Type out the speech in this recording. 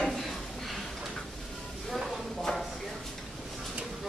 Work on the bars here.